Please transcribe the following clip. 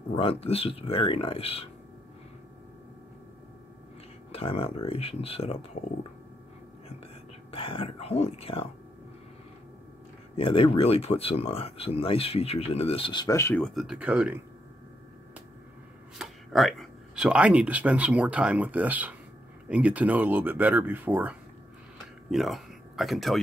Run. This is very nice. Timeout duration, setup hold, and that pattern. Holy cow. Yeah, they really put some nice features into this, especially with the decoding. All right, so I need to spend some more time with this and get to know it a little bit better before, you know, I can tell you.